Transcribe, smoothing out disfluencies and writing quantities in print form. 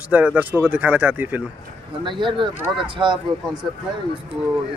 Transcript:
दर्शकों को दिखाना चाहती है फिल्म? नैहर बहुत अच्छा कॉन्सेप्ट है, इसको।